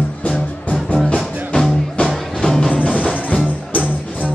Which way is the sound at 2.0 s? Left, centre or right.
Left.